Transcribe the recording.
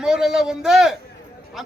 ನಮ್ಮವರೆಲ್ಲ ಒಂದೇ.